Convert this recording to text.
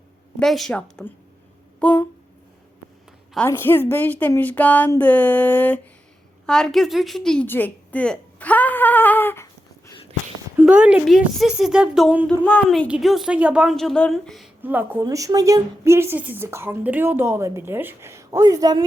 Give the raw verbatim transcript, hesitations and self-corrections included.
beş yaptım. Bu. Herkes beş demiş, kandı. Herkes üç diyecekti. Böyle birisi size dondurma almaya gidiyorsa yabancılarla konuşmayın. Birisi sizi kandırıyor da olabilir. O yüzden.